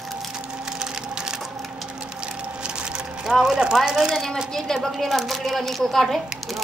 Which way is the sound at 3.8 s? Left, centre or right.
Centre.